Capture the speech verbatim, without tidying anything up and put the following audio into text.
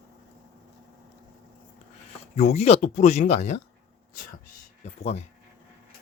여기가 또 부러지는 거 아니야? 참, 씨. 야, 보강해.